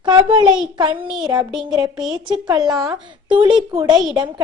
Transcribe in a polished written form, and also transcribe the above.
கவலை, கண்ணீர் அப்படிங்கிற பேச்சுக்கெல்லாம் துளி கூட இடம்.